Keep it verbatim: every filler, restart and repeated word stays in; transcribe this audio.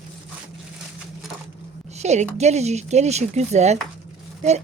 Şöyle gelişi, gelişi güzel. Ben